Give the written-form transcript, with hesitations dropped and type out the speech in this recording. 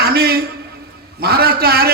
आम्ही महाराष्ट्र आर्य.